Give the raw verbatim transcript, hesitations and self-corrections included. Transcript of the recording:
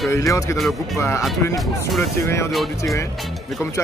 Il est entré dans le groupe à, à tous les niveaux, sur le terrain, en dehors du terrain. Mais comme tu as